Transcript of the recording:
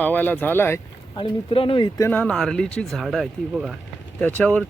लावायला झाला आहे. आणि मित्रांनो, इथे ना नारळीची झाडं आहे ती बघा, त्याच्यावर.